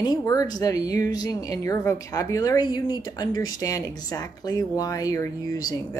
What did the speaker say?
Any words that are using in your vocabulary, you need to understand exactly why you're using them.